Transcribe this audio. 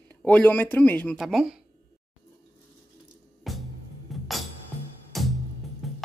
Olhômetro mesmo, tá bom?